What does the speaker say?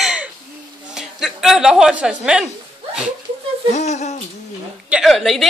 Du ødela hårsveisen min. Jeg ødelegger.